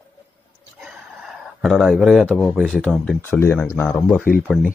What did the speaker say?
அடடா இவரையா தப்பாக பேசிட்டோம் அப்படின்னு சொல்லி எனக்கு நான் ரொம்ப ஃபீல் பண்ணி.